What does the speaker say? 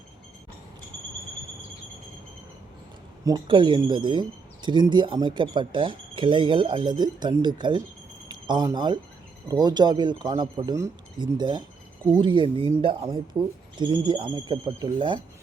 முட்கள் என்பது திருந்தி அமைக்கப்பட்ட கிளைகள் அல்லது தண்டுகள். ஆனால் ரோஜாவில் காணப்படும் இந்த கூரிய நீண்ட அமைப்பு திருந்தி அமைக்கப்பட்டுள்ள.